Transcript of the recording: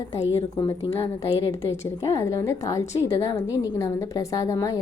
தயிர் இருக்கும் பார்த்திங்களா, அந்த தயிர் எடுத்து வச்சுருக்கேன். அதில் வந்து தாளித்து இதை தான் வந்து இன்றைக்கி நான் வந்து பிரசாதமாக.